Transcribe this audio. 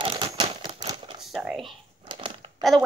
Sorry. By the way,